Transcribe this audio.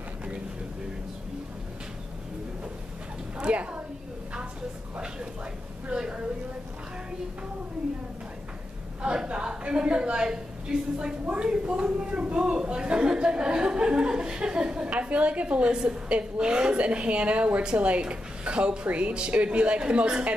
You're gonna go there and speak. I like how you asked us questions like really early. You're like, why are you following him? Like, I like that. And when you're like, Jesus, like, why are you following me in a boat? Like, I feel like if Liz and Hannah were to like co-preach, it would be like the most